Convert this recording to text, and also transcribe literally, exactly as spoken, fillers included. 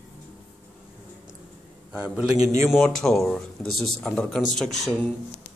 I am building a new motor. This is under construction.